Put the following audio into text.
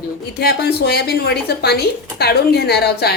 इथे आपण सोयाबीन वडीचं पाणी काढून घेणार आहोत.